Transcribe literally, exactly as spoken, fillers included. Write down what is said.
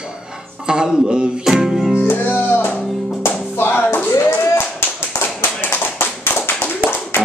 I love you. Yeah. Fire. Yeah.